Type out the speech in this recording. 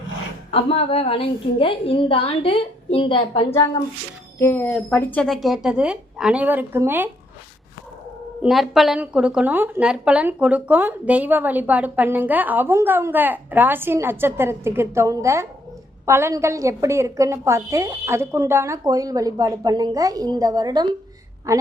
அம்மாவை வணங்கிக்கிங்க. இந்த ஆண்டு இந்த பஞ்சாங்கம் படித்ததை கேட்டது அனைவருக்குமே நற்பலன் கொடுக்கணும், நற்பலன் கொடுக்கும். தெய்வ வழிபாடு பண்ணுங்க. அவங்கவுங்க ராசி நட்சத்திரத்துக்கு தகுந்த பலன்கள் எப்படி இருக்குன்னு பார்த்து அதுக்குண்டான கோயில் வழிபாடு பண்ணுங்க. இந்த வருடம்.